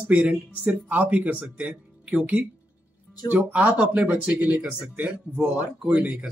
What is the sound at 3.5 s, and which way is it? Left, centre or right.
Speech, right.